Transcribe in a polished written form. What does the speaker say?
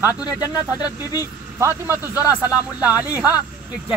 खातून जन्नत हजरत बीबी फातिमा ज़हरा सलामुल्लाह अलैहा के।